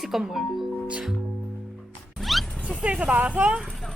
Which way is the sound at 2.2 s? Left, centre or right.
Centre.